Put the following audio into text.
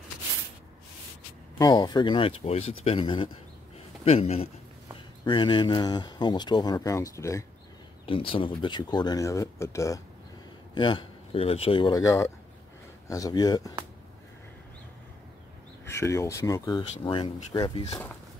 Oh, friggin' rights, boys. It's been a minute. Been a minute. Ran in almost 1,200 pounds today. Didn't son of a bitch record any of it, but yeah, figured I'd show you what I got as of yet. Shitty old smoker, some random scrappies.